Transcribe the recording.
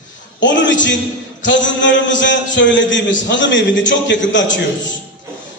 Onun için kadınlarımıza söylediğimiz hanım evini çok yakında açıyoruz.